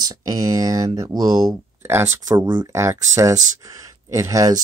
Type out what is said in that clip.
And we'll ask for root access. It has